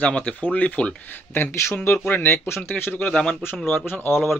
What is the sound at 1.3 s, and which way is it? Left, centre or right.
Speech, left.